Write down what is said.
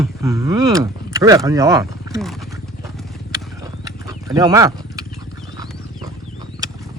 เรียกข้าวเหนียวอ่ะ ข้าวเหนียวมา